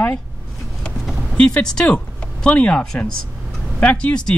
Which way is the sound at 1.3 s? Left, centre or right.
Centre.